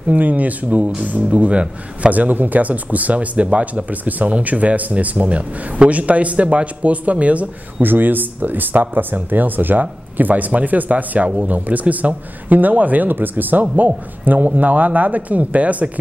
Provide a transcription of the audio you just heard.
No início do governo, fazendo com que essa discussão, esse debate da prescrição não tivesse nesse momento. Hoje está esse debate posto à mesa, o juiz está para a sentença já, que vai se manifestar se há ou não prescrição, e não havendo prescrição, bom, não há nada que impeça que